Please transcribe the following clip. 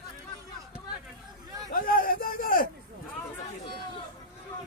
Daj, daj, daj, daj!